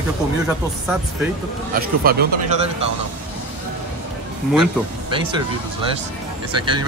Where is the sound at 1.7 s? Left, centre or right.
Right.